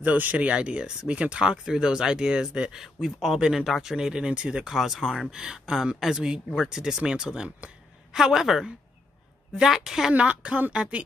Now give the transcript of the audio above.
those shitty ideas. We can talk through those ideas that we've all been indoctrinated into that cause harm as we work to dismantle them. However, that cannot come at the